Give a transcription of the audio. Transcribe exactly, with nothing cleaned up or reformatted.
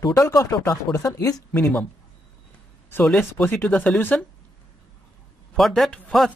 Total cost of transportation is minimum. So let's proceed to the solution. For that, first